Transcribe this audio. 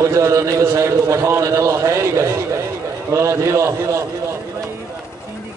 گجر، نک سائیڈ توں پٹھان، اللہ خیر ہی کرے۔ واہ جی واہ۔